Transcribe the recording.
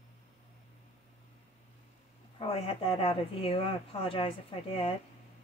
Probably had that out of view. I apologize if I did.